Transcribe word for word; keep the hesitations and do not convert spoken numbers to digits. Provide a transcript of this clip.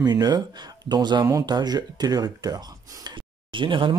Lumineux dans un montage télérupteur. Généralement,